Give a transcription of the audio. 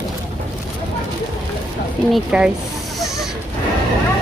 Ini guys.